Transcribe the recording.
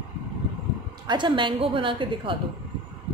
अच्छा, मैंगो बना के दिखा दो।